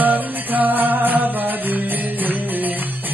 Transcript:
Badi.